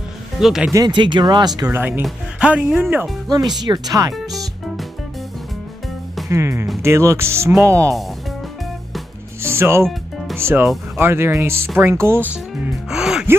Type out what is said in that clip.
Look, I didn't take your Oscar, Lightning. How do you know? Let me see your tires. They look small. So, are there any sprinkles? You